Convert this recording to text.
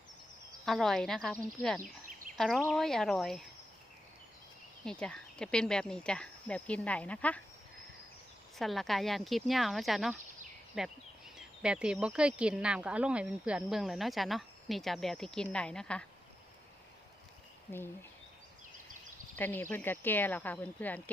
อร่อยนะคะเพื่อนๆ อร่อย อร่อย นี่จ้ะ จะเป็นแบบนี้จ้ะ แบบกินได้นะคะ ซั้นละกะย้านคลิปยาวเนาะจ้ะเนาะ แบบที่บ่เคยกิน น้ำก็เอาลงให้เพื่อนๆ เบิ่งแล้วเนาะจ้ะเนาะ นี่จ้ะ แบบที่กินได้นะคะ นี่ แต่นี่เพิ่นก็แก่แล้วค่ะเพื่อนๆ